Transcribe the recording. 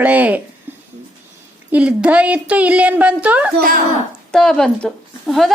ಇಲ್ಲಿ ಧ ಇತ್ತು, ಇಲ್ಲಿ ಏನ್ ಬಂತು? ತ ಬಂತು, ಹೌದಾ?